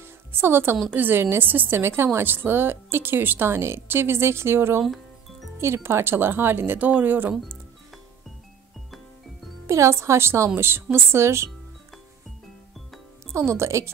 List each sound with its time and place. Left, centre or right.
0.0 s a sound: right
0.8 s speech: right
9.7 s a woman's voice: right
13.3 s a woman's voice: right